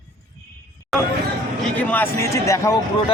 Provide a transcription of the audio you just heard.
কি কি মাছ নিয়েছি দেখাবো পুরোটা।